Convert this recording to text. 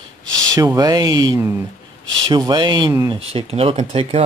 Schwein, Schwein şeklinde bakın tekrar.